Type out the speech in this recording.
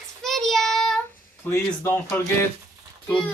Video. Please don't forget to